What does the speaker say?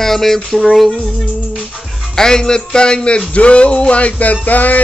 Coming through. Ain't the thing to do, ain't the thing.